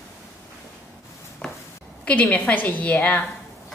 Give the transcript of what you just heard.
给里面放些盐。